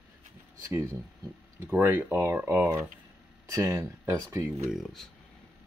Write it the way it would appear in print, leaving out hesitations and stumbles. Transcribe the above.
Excuse me, the gray RR10 SP wheels.